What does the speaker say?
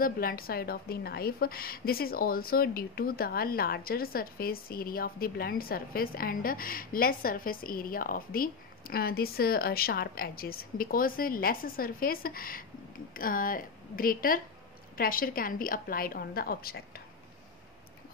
The blunt side of the knife. This is also due to the larger surface area of the blunt surface and less surface area of the this sharp edges, because less surface, greater pressure can be applied on the object.